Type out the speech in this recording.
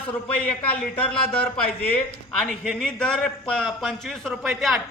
रुपये एका लिटरला दर पाहिजे आणि ह्यांनी दर 25 रुपये ते.